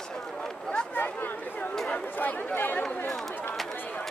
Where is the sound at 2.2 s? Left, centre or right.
Left.